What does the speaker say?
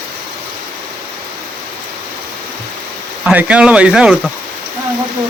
അയക്കാനുള്ള പൈസ കൊടുത്തോ? ആ, കൊടുത്തു.